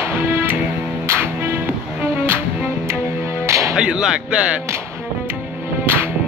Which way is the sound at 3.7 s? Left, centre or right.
Centre.